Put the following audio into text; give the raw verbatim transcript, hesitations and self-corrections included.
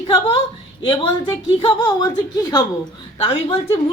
খাবো, এ বলছে কি খাবো, ও বলছে কি খাবো, তা আমি বলছি।